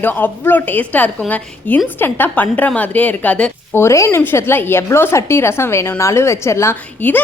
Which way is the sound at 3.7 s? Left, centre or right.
Left.